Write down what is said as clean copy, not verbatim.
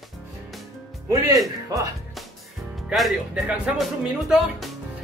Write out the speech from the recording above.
Muy bien. Cardio, descansamos un minuto.